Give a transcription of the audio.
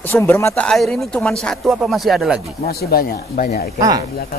Sumber mata air ini cuma satu apa masih ada lagi? Masih banyak, banyak. Ke belakang.